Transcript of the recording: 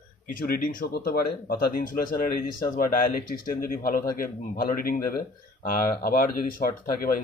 কিছু reading show করতে পারে, অর্থাৎ ইনসুলেশনের রেজিস্ট্যান্স বা ডায়ালেকট্রিক স্ট্রেংথ যদি ভালো থাকে ভালো রিডিং দেবে, আর আবার যদি শর্ট থাকে বা